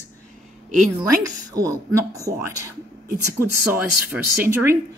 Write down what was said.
in length. Well, not quite. It's a good size for a centering.